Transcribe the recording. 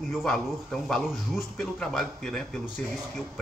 O meu valor, então, um valor justo pelo trabalho, né, pelo serviço que eu